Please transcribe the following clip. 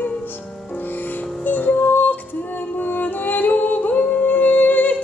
Як ти мене любити?